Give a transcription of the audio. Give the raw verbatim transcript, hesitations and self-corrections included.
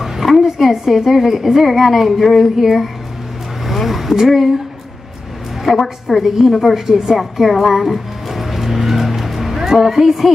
I'm just gonna see if there's a, is there a guy named Drew here? Drew, that works for the University of South Carolina. Well, if he's here.